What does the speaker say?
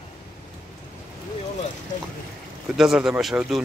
Куыд дӕ зӕрдӕмӕ сӕ дон?